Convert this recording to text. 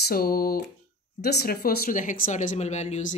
So this refers to the hexadecimal value